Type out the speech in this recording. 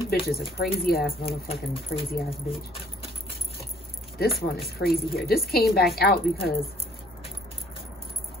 Bitch is a crazy ass motherfucking crazy ass bitch. This one is crazy here. This came back out because